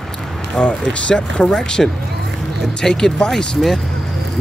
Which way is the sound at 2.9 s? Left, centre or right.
Centre.